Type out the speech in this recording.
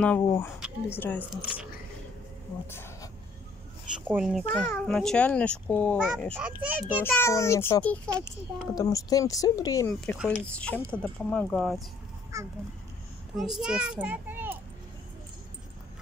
Одного, без разницы. Вот. Школьника начальной школы и дошкольников. Потому что им все время приходится чем-то допомогать. То естественно.